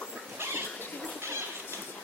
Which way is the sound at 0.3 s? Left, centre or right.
Right.